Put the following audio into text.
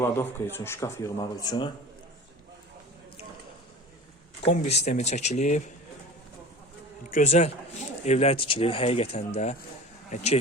Kladovka üçün, şkaf yığmaq üçün. Kombi sistemi çəkilib. Gözəl evlər tikilir həqiqətən də. Yəni.